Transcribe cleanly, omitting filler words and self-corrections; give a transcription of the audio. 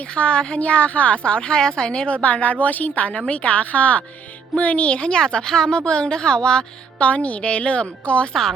ค่ะธัญญาค่ะ สาวไทยอาศัยในรถบัสรัฐวอชิงตันอเมริกาค่ะ มื้อนี้ธัญญาจะพามาเบิงเด้อค่ะว่า ตอนนี้ได้เริ่มก่อสร้าง